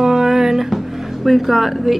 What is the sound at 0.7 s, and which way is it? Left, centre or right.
Speech, centre.